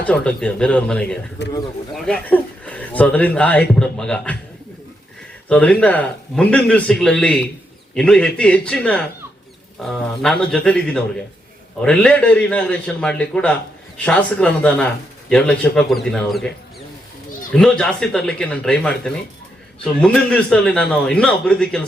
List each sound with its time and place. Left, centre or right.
0.0 s speech: centre
1.4 s speech: left
2.0 s speech: centre
5.5 s speech: centre
17.5 s speech: centre